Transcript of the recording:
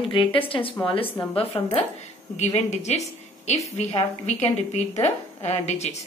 Greatest and smallest number from the given digits. If we have, we can repeat the digits.